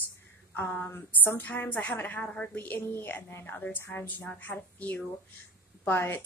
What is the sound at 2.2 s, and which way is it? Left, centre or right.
Speech, centre.